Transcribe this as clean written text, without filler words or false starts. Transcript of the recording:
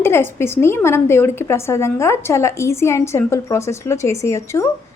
రెసిపీస్ని మనం దేవుడికి ప్రసాదంగా చాలా easy and simple ప్రాసెస్లో చేసేయచ్చు.